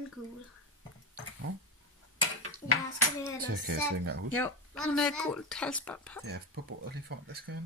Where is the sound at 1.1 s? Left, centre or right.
Right.